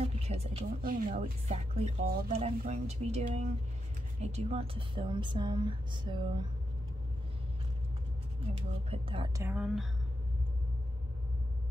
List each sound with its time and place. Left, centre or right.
0.0 s a sound: right
0.7 s a woman's voice: right
8.5 s speech: centre
9.5 s speech: centre